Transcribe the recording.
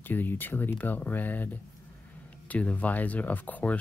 Do the utility belt red. Do the visor, of course.